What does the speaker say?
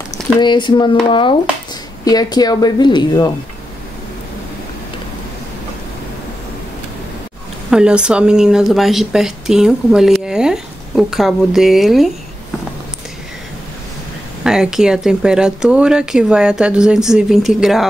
Vem esse manual e aqui é o Babyliss, ó. Olha só, meninas, mais de pertinho como ele é, o cabo dele. Aí aqui é a temperatura, que vai até 220 graus.